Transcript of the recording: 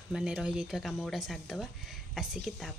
ମାନେ ରହିଯାଇଥିବା କାମ ଗୁଡ଼ା ସାରିଦେବା ଆସିକି। ତା।